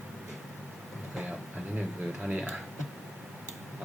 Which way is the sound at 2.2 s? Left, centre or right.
Right.